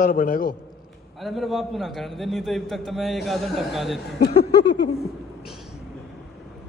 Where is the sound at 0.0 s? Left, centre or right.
Left.